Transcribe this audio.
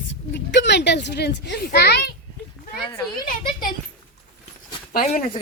Big mentals friends. ఈడైతే 10 5 minutes.